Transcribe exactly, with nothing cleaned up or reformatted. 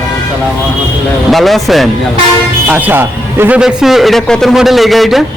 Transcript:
ভালো আছেন? আচ্ছা, এই যে দেখছি, এটা কত মডেল এই গাড়িটা?